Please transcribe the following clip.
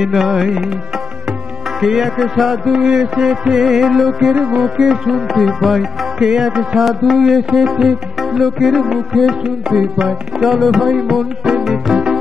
নাই। কে এক সাধু এসেছে লোকের মুখে শুনতে পাই, কে এক সাধু এসেছে লোকের মুখে শুনতে পাই। চলো ভাই মন টেনেছি।